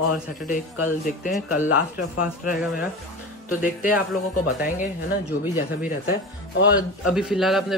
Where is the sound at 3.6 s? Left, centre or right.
Left.